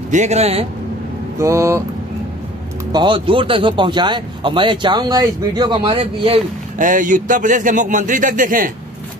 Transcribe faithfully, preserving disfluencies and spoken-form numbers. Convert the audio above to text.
देख रहे हैं तो बहुत दूर तक इसको पहुंचाएं। और मैं ये चाहूंगा इस वीडियो को हमारे ये उत्तर प्रदेश के मुख्यमंत्री तक देखें।